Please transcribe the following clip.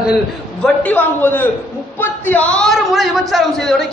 வட்டி வாங்குவது 36 முறை விபச்சாரம் செய்ததை விட.